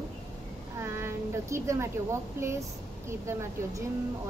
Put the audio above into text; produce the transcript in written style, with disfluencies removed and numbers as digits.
And keep them at your workplace, keep them at your gym or